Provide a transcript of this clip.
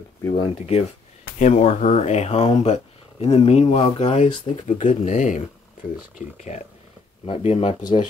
Be willing to give him or her a home. But in the meanwhile, guys, think of a good name for this kitty cat. It might be in my possession.